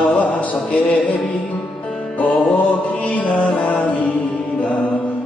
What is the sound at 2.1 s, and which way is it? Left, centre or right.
Music, left.